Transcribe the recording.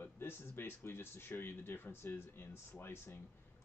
But this is basically just to show you the differences in slicing.